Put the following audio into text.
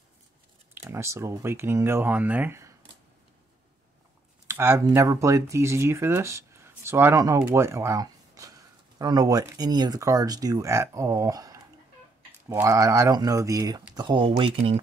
A nice little Awakening Gohan there. I've never played the TCG for this, so I don't know what... Wow. I don't know what any of the cards do at all. Well, I don't know the whole Awakening